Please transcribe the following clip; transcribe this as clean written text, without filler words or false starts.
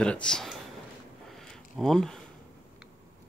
That it's on.